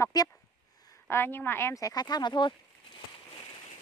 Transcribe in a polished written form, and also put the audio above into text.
Mọc tiếp. Nhưng mà em sẽ khai thác nó thôi.